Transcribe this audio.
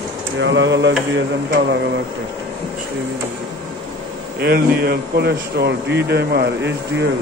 ये अलग अलग रिएजेंट का अलग अलग टेस्ट है। LDL, cholesterol, D dimer, HDL।